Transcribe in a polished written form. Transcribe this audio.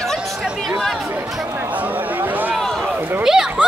Unstabil. Wie